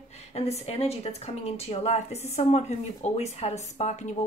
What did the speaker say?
And this energy that's coming into your life, this is someone whom you've always had a spark and you've